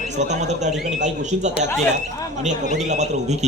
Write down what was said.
स्वतः मात्र त्या ठिकाणी काही गोष्टींचा त्याग केला आणि या कबड्डीला मात्र उभी केली.